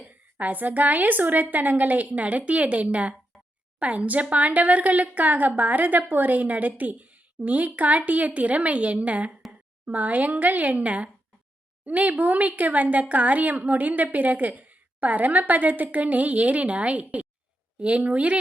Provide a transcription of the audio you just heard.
அசகாய சூரத்தனங்களை நடத்தியதென்ன? பஞ்ச பாண்டவர்களுக்காக பாரத போரை நடத்தி நீ காட்டிய திறமை என்ன? மாயங்கள் என்ன? நீ பூமிக்கு வந்த காரியம் முடிந்த பிறகு பரமபதத்துக்கு நீ ஏறினாய். என் உயிரின்